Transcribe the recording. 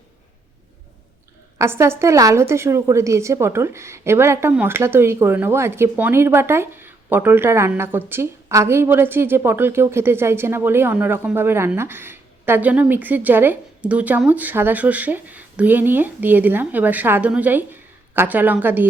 আস্তে আস্তে লাল হতে শুরু করে দিয়েছে পটল। এবার একটা মশলা তৈরি করে নেবো। আজকে পনির বাটায় পটলটা রান্না করছি। আগেই বলেছি যে পটল কেউ খেতে চাইছে না বলেই অন্যরকমভাবে রান্না। তার জন্য মিক্সির জারে 2 চামচ সাদা সর্ষে ধুয়ে নিয়ে দিয়ে দিলাম। এবার স্বাদ অনুযায়ী কাঁচা লঙ্কা দিয়ে।